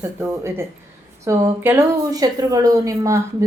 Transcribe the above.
ಇದೆ. ಸೊ ಕೆಲವು ಶತ್ರುಗಳು ನಿಮ್ಮ.